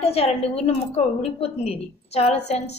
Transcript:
చాలండి, ఊరిని ముక్క ఉడిపోతుంది. ఇది చాలా.